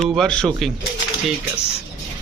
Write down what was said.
ব্লুবার shocking, ঠিক আছে।